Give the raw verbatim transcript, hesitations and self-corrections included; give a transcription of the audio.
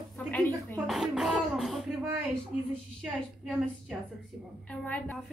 From Таким как anything. Покрывалом покрываешь и защищаешь прямо сейчас от всего. And right now.